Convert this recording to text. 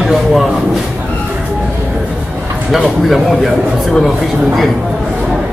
Wa vyama 11 visivyo na wawakilishi bungeni.